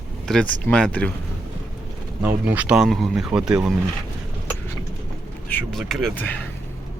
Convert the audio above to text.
30 метрів на одну штангу не хватило мені, щоб закрити.